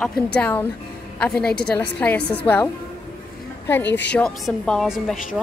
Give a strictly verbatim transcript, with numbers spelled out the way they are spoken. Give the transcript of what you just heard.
Up and down Avenida de las Playas as well. Plenty of shops and bars and restaurants.